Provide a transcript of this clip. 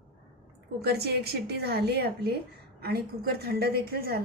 कुकरची एक शिट्टी झाली आहे आपली आणि कुकर थंड देखील झाला.